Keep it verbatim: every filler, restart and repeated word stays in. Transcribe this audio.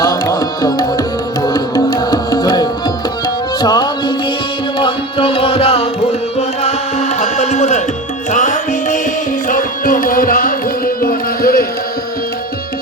মন্ত্র মোদের ভুলবো না। জোরে। স্বামীজির মন্ত্র মোরা ভুলবো না। হাততালি কোথায়? স্বামীজির স্বপ্ন মোরা ভুলবো না। জোরে।